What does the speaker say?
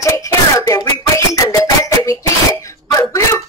Take care of them. We raise them the best that we can. But we're